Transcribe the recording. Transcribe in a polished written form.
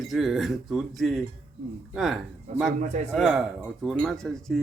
ซื้อ 04 เอา มัก ศูนย์มาใส่สี่ เออ เอาศูนย์มาใส่สี่